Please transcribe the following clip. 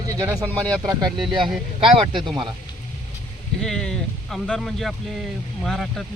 जनसन्मान यात्रा काढलेली आहे, काय वाटतंय तुम्हाला? हे आमदार म्हणजे आपले महाराष्ट्रातले.